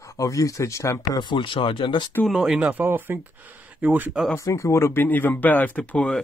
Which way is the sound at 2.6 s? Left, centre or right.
Right.